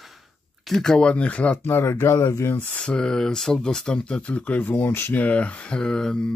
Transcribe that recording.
Kilka ładnych lat na regale, więc są dostępne tylko i wyłącznie.